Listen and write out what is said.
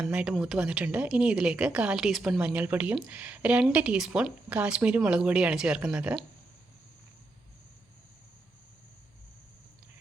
നന്നായിട്ട് മൂത്ത് വന്നിട്ടുണ്ട്. ഇനി ഇതിലേക്ക് 1/4 ടീസ്പൂൺ മഞ്ഞൾപ്പൊടിയും 2 ടീസ്പൂൺ കാശ്മീരി മുളക് പൊടിയാണ് ചേർക്കുന്നത്.